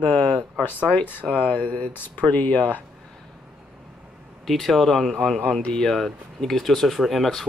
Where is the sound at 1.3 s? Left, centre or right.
Left.